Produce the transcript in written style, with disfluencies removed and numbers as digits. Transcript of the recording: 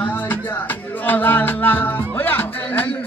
Ọ̀la ńlá. Óyá ẹni.